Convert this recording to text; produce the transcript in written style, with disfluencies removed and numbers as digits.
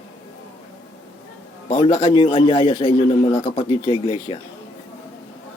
Paunlakan nyo yung anyaya sa inyo ng mga kapatid sa iglesia.